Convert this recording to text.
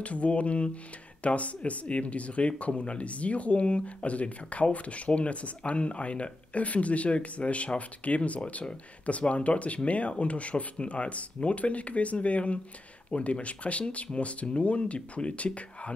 Wurden, dass es eben diese Rekommunalisierung, also den Verkauf des Stromnetzes an eine öffentliche Gesellschaft geben sollte. Das waren deutlich mehr Unterschriften, als notwendig gewesen wären, und dementsprechend musste nun die Politik